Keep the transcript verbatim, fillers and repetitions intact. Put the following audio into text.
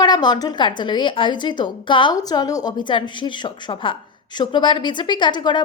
মণ্ডল কার্যালয়ে আয়োজিত গাঁও চলো অভিযান শীর্ষক সভা। শুক্রবার বিজেপি কাটিগড়া।